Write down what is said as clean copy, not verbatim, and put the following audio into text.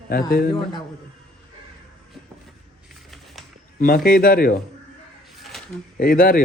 ഉമ്മാക്ക് എഴുതാറിയോ? എഴുതാറിയോ?